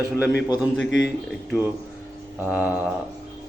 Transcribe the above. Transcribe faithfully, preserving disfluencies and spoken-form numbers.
আসলে আমি প্রথম থেকেই একটু।